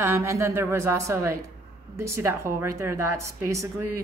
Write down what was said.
And then there was also like, you see that hole right there? That's basically